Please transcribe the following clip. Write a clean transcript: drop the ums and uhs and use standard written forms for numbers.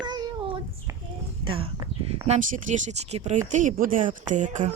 Так, нам ще трішечки пройти, і буде аптека.